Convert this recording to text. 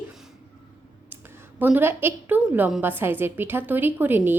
বন্ধুরা, একটু লম্বা সাইজের পিঠা তৈরি করে নিয়ে।